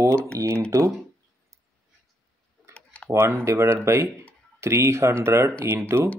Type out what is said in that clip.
Into 1 divided by 300 into.